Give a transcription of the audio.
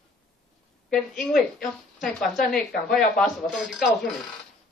跟因为要在短暂内赶快要把什么东西告诉你。